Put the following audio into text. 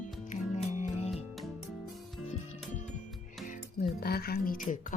ยังไง มือป้าข้างนี้ถือกล้อง